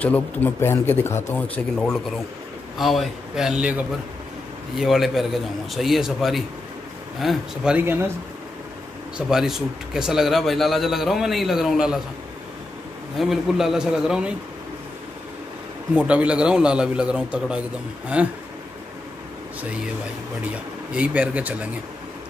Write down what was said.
चलो तुम्हें पहन के दिखाता हूँ, एक सेकंड होल्ड करो। हाँ भाई पहन लिए कपड़, ये वाले पहन के जाऊँगा। सही है। सफारी है, सफारी क्या ना, सफारी सूट कैसा लग रहा है भाई? लाला सा लग रहा हूँ मैं? नहीं लग रहा हूँ लाला सा? नहीं बिल्कुल लाला सा लग रहा हूँ, नहीं मोटा भी लग रहा हूँ, लाला भी लग रहा हूँ, तगड़ा एकदम है। सही है भाई, बढ़िया, यही पहन के चलेंगे।